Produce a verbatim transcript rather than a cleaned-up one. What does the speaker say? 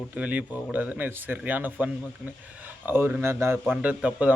விட்டு வெளியே போகக்கூடாதுன்னு சரியான ஃபன் மக்கன்னு. அவர் நான் நான் பண்ணுறது தப்பு தான்.